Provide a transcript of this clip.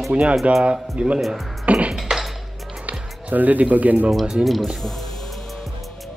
Punya agak gimana ya? Soalnya di bagian bawah sini bosku.